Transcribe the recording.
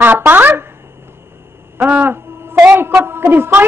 Apa? Saya ikut ke disko.